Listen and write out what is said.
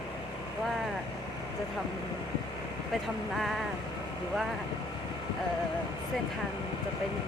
ว่าจะทำ ไปทำนาหรือว่า เส้นทางจะเป็นยัง